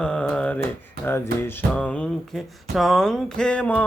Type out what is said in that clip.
আজি শঙ্খে শঙ্খে।